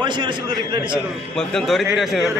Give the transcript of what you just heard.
মই চিঞৰিছিলো, ৰিপ্লাই দিছিলো। মই একদম দৌৰি দৌৰি আছো।